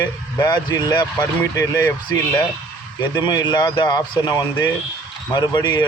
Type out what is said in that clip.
Batch இல்லை, permit இல்லை, FC இல்லை, எதுவுமே இல்லாத ஆப்ஷனை வந்து மறுபடியும்.